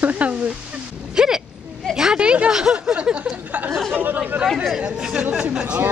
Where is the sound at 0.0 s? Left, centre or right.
Right.